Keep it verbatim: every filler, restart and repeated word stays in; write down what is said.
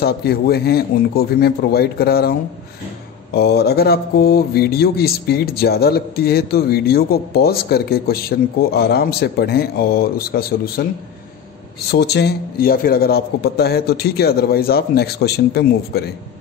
आपके हुए हैं उनको भी मैं प्रोवाइड करा रहा हूँ। और अगर आपको वीडियो की स्पीड ज़्यादा लगती है तो वीडियो को पॉज करके क्वेश्चन को आराम से पढ़ें और उसका सोल्यूशन सोचें, या फिर अगर आपको पता है तो ठीक है, अदरवाइज़ आप नेक्स्ट क्वेश्चन पे मूव करें।